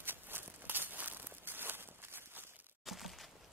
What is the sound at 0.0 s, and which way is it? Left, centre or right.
Walk, right.